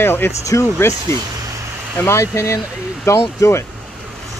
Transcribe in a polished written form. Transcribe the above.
It's too risky. In my opinion, don't do it.